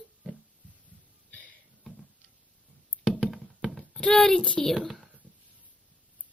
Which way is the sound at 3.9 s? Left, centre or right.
Centre.